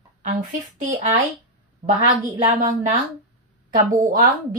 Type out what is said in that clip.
Ang 50 ay bahagi lamang ng kabuuang.